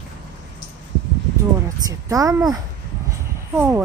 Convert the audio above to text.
Dvorac je tamo. Ovo